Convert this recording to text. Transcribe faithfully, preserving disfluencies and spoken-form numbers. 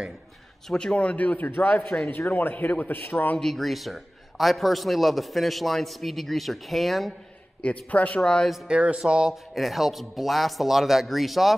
So what you're gonna wanna do with your drivetrain is you're gonna wanna hit it with a strong degreaser. I personally love the Finish Line Speed Degreaser can. It's pressurized, aerosol, and it helps blast a lot of that grease off.